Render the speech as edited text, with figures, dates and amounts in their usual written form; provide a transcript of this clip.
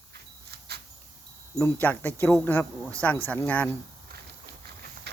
หนุ่มจากตะจรูกนะครับโอ้สร้างสรรค์งาน